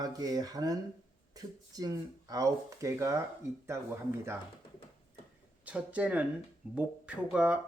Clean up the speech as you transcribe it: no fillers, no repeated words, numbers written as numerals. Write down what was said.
하는 특징 9개가 있다고 합니다. 첫째는 목표가